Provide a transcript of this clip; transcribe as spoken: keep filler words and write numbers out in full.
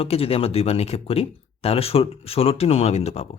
যদি আমরা দুইবার নিক্ষেপ করি তাহলে ষোলোটি নমুনা বিন্দু পাবো।